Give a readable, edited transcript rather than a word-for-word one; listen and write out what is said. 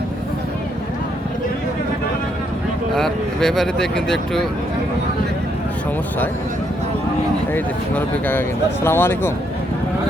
আর ব্যাপারীতে কিন্তু একটু সমস্যায়। এই যে মুরব্বী কাকা কিন্তু। আসসালামু আলাইকুম।